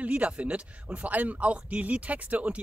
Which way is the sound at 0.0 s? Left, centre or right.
Right.